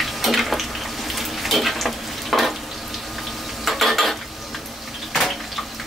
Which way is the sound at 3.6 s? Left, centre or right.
Centre.